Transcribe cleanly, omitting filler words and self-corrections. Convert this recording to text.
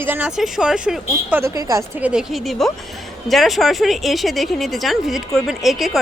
Design আছে, সরাসরি উৎপাদকের কাছ থেকে দেখিয়ে দিব। যারা সরাসরি এসে দেখে নিতে চান, ভিজিট করবেন একে।